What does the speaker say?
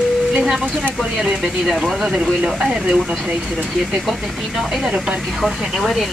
Les damos una cordial bienvenida a bordo del vuelo AR1607 con destino el Aeroparque Jorge Newbery.